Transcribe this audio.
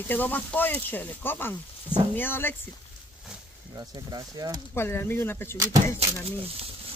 Quedó más pollo, chele. Coman, sin miedo al éxito. Gracias, gracias. ¿Cuál era el mío? Una pechuguita. Esta es la mía.